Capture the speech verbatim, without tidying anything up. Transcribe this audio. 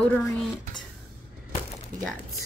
Deodorant. We got